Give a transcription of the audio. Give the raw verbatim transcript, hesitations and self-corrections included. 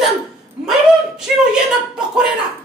Maibun shino yena pakorena.